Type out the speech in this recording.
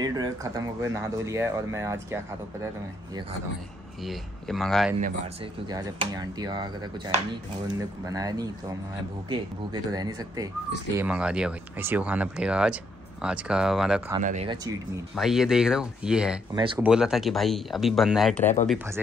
ख़त्म हो गया, नहा धो लिया है। और मैं आज क्या खाता हूँ पता है तुम्हें? ये खाता हूँ, ये मंगाया इनने बाहर से, क्योंकि आज अपनी आंटी वगैरह कुछ आया नहीं और उनने बनाया नहीं, तो हम हमारे भूखे भूखे तो रह नहीं सकते, इसलिए ये मंगा दिया भाई। ऐसे वो खाना पड़ेगा आज। आज का हमारा खाना रहेगा चीट मील। भाई ये देख रहे हो, ये है। मैं इसको बोल रहा था कि भाई अभी बनना है ट्रैप, अभी फंसे।